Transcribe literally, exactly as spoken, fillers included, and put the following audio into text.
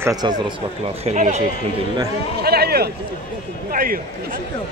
ثلاثة زرو تبارك الله، الخير موجود الحمد لله. شحال عليهم؟